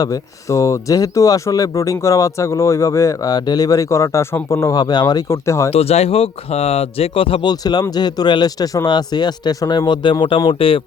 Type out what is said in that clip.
যাবে। তো যেহেতু আসলে ব্রুডিং করা বাচ্চাগুলো ওইভাবে ডেলিভারি করাটা সম্পূর্ণভাবে আমারই করতে হয়। তো যাই হোক, যে কথা বলছিলাম, যেহেতু রেল স্টেশনে আছি, স্টেশনের মধ্যে মোটামুটি